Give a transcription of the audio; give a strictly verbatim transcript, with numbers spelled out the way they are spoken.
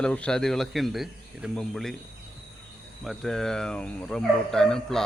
ഫലവൃക്ഷാദികളൊക്കെ ഉണ്ട്. ഇരുമ്പുംപുളി, മറ്റേ റംബൂട്ടാനും പ്ലാ.